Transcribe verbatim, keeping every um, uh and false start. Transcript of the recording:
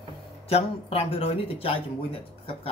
អញ្ចឹងប្រាំភាគរយនេះទៅចែកជាមួយអ្នក